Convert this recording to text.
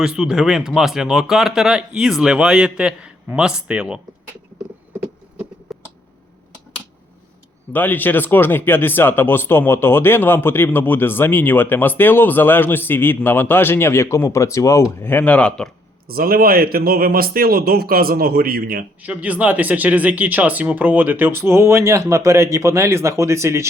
Ось тут гвинт масляного картера і зливаєте мастило. Далі через кожних 50 або 100 мотогодин вам потрібно буде замінювати мастило в залежності від навантаження, в якому працював генератор. Заливаєте нове мастило до вказаного рівня. Щоб дізнатися, через який час йому проводити обслуговування, на передній панелі знаходиться лічильник.